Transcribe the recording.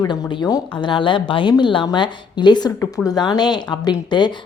விட முடியும். அதனால் பயம் இல்லாமல் இலை சுருட்டு புழு தானே அப்படின்ட்டு.